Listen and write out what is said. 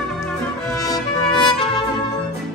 (no speech)